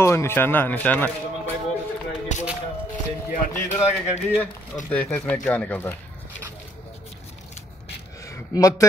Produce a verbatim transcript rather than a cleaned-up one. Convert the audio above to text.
निशाना निशाना। भाई बहुत अच्छी ट्राई की, बहुत अच्छा सेम किया। इधर आके गिर गई है और देखते हैं इसमें क्या निकलता है। मत्थे।